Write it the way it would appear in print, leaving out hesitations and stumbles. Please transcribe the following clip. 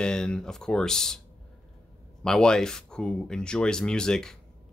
Of course, my wife, who enjoys music.